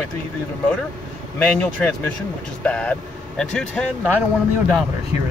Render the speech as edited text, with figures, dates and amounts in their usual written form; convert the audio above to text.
3-liter motor, manual transmission, which is bad, and 210, 901 on the odometer. Here.